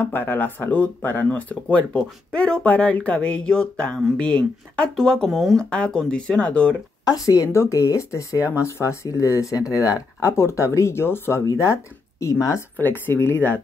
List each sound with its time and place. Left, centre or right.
0.0 s speech: left; by 5.6 s centre
5.6 s speech: centre
7.1 s a woman's voice: left
12.7 s speech: left